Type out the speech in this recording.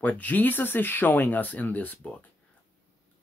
What Jesus is showing us in this book